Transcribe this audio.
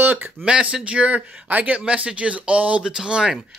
Messenger. I get messages all the time.